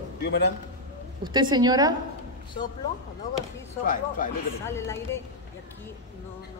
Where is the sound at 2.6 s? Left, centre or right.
Centre.